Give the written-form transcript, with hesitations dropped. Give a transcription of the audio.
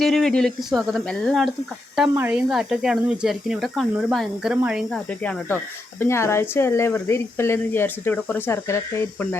ഒരു വീഡിയോയിലേക്ക് സ്വാഗതം. എല്ലായിടത്തും കട്ട മഴയും കാറ്റൊക്കെയാണെന്ന് വിചാരിക്കുന്നു. ഇവിടെ കണ്ണൂർ ഭയങ്കര മഴയും കാറ്റൊക്കെയാണ് കേട്ടോ. അപ്പം ഞായറാഴ്ചയല്ലേ, വെറുതെ ഇരിപ്പല്ലേ എന്ന് വിചാരിച്ചിട്ട് ഇവിടെ കുറേ ശർക്കരയൊക്കെ ഇരിപ്പുണ്ടായിരുന്നു.